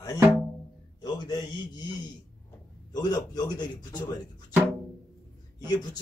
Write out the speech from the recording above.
아니, 여기 내 여기다 이렇게 붙여봐. 이렇게 붙여. 이게 붙여.